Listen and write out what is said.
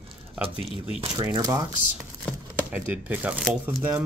of the Elite Trainer box. I did pick up both of them.